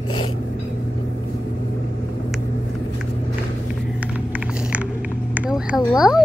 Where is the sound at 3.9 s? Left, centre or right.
Centre.